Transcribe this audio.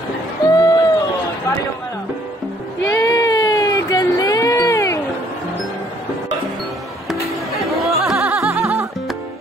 Yay! Galing! Wow!